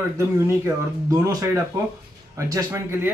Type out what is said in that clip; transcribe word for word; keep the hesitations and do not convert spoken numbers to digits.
एकदम यूनिक है और दोनों साइड आपको एडजस्टमेंट के लिए।